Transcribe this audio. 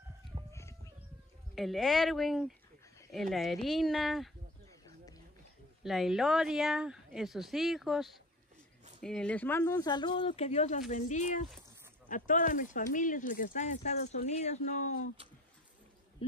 El Erwin, la Erina, la Elodia, sus hijos. Les mando un saludo, que Dios las bendiga. A todas mis familias, los que están en Estados Unidos, no.